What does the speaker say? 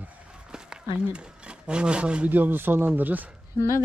Aynen. Ondan sonra videomuzu sonlandırırız. Şunlar.